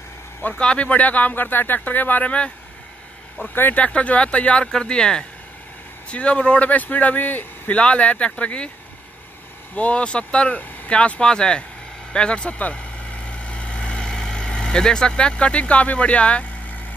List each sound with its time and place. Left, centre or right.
0.6 s speech: centre
3.7 s speech: left
9.8 s speech: left
12.1 s vehicle: centre